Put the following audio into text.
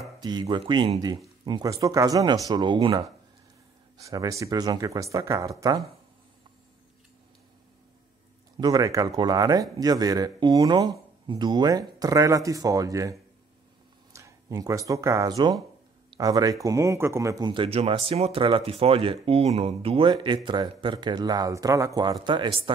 Attigue, quindi in questo caso ne ho solo una. Se avessi preso anche questa carta, dovrei calcolare di avere 1, 2, 3 latifoglie. In questo caso avrei comunque come punteggio massimo 3 latifoglie, 1, 2 e 3, perché l'altra, la quarta, è